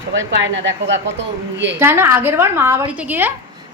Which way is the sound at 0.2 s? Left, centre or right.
Right.